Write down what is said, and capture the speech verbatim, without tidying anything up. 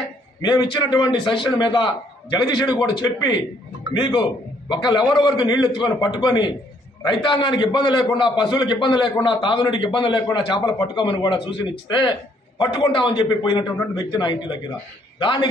మేము ఇచ్చినటువంటి సజెషన్ మీద జగదీశుడు కూడా చెప్పి మీకు ఒక లెవెల్ వరకు నీళ్లు ఎత్తుకొని పట్టుకొని రైతాంగానికి ఇబ్బంది లేకుండా, పశువులకు ఇబ్బంది లేకుండా, తాగునీటికి ఇబ్బంది లేకుండా చేపలు పట్టుకోమని కూడా సూచన ఇస్తే పట్టుకుంటామని చెప్పి పోయినటువంటి వ్యక్తి నా ఇంటి దగ్గర. దాన్ని.